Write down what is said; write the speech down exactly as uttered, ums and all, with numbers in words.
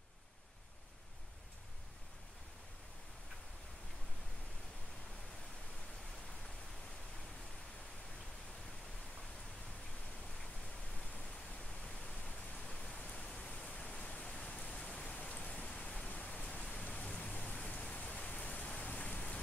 (no speech)